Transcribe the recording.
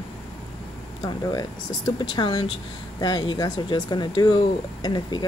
Don't do it. It's a stupid challenge that you guys are just gonna do, and if you